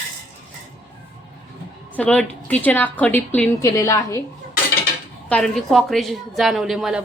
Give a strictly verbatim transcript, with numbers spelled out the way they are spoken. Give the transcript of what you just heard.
सगळं किचन अख्खं deep clean केलेलं आहे, कारण की कॉकरोच जाणवले मला.